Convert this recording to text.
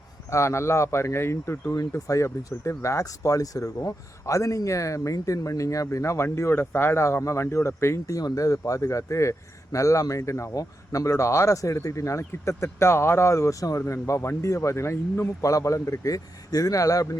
நல்லா பாருங்கள், ×2 ×5 அப்படின்னு சொல்லிட்டு வேக்ஸ் பாலிஷ் இருக்கும். அதை நீங்கள் மெயின்டைன் பண்ணீங்க அப்படின்னா வண்டியோட ஃபேட் ஆகாமல் வண்டியோட பெயிண்ட்டையும் வந்து அது பாதுகாத்து நல்லா மெயின்டைன் ஆகும். நம்மளோட ஆர்எஸ் எடுத்துக்கிட்டீங்கனாலும் கிட்டத்தட்ட 6வது வருஷம் வருது நண்பா. வண்டியை பார்த்தீங்கன்னா இன்னமும் பல பலன் இருக்குது. எதனால அப்படின்னு